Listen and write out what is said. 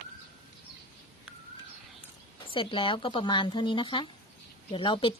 เสร็จแล้วก็ประมาณเท่านี้นะคะ เดี๋ยวเราไป